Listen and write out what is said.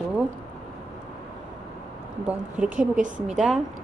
한번 그렇게 해보겠습니다.